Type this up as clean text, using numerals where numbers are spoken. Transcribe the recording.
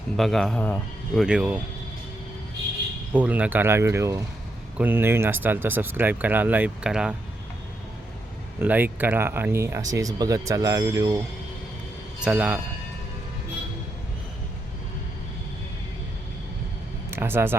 बघा हा व्हिडिओ पूर्ण करा. व्हिडिओ कोणी नवीन असाल तर सबस्क्राईब करा, लाईक करा आणि असेच बघत चला व्हिडिओ. चला, असाच.